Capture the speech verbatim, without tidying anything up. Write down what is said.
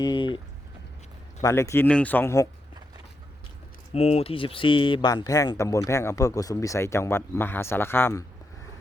บ้านเลขที่ หนึ่งสองหก หมู่ที่ สิบสี่ บ้านแพง ตำบลแพง อำเภอโกสุมพิสัย จังหวัดมหาสารคาม